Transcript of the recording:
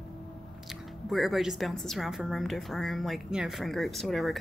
Where everybody just bounces around from room to room, like, you know, friend groups or whatever.